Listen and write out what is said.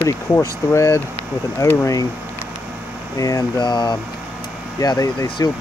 Pretty coarse thread with an O-ring, and yeah, they sealed.